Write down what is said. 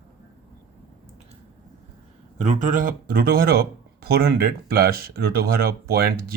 Root over of 400 plus root over of point.